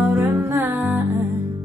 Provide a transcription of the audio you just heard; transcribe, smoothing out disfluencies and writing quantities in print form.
Mine.